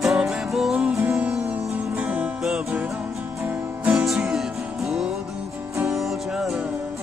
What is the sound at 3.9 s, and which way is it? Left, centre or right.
Music, centre.